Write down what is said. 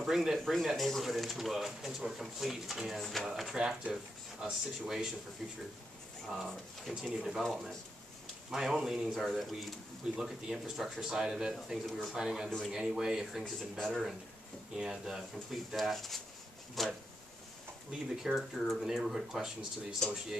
Bring that neighborhood into a complete and attractive situation for future continued development. My own leanings are that we look at the infrastructure side of it, things that we were planning on doing anyway, if things have been better, and complete that, but leave the character of the neighborhood questions to the association.